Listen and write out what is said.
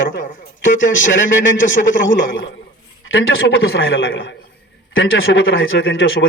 तो त्या शेळ्या मेंढ्यांच्या सोबत राहू लागला, त्यांच्या सोबतच राहायला लागला, त्यांच्यासोबत राहायचं, त्यांच्यासोबत.